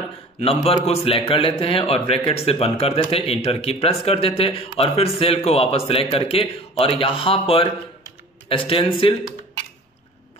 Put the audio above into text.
Number को select कर लेते हैं और ब्रैकेट से बंद कर देते हैं, इंटर की प्रेस कर देते हैं और फिर सेल को वापस सिलेक्ट करके और यहाँ पर स्टेंसिल।